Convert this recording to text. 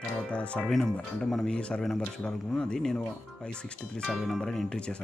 తర్వాత survey number అంటే మనం ఏ సర్వే నెంబర్ చూడాలనుకున్నా అది నేను 563 సర్వే నెంబర్ అని ఎంట్రీ చేశాను.